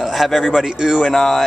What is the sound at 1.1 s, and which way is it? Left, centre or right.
Speech, centre.